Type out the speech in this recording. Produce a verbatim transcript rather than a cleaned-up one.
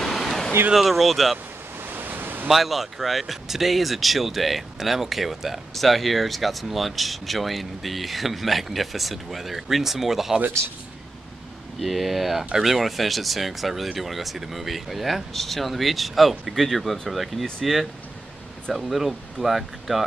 Even though they're rolled up. My luck, right? Today is a chill day, and I'm okay with that. Just out here, just got some lunch, enjoying the magnificent weather, reading some more of The Hobbit. Yeah. I really want to finish it soon because I really do want to go see the movie. But yeah, just chill on the beach. Oh, the Goodyear blimp's over there. Can you see it? It's that little black dot.